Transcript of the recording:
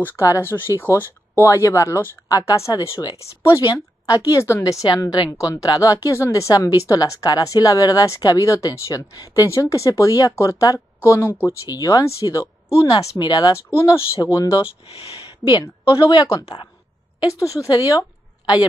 Buscar a sus hijos o a llevarlos a casa de su ex. Pues bien, aquí es donde se han reencontrado, aquí es donde se han visto las caras y la verdad es que ha habido tensión, tensión que se podía cortar con un cuchillo. Han sido unas miradas, unos segundos. Bien, os lo voy a contar. Esto sucedió ayer.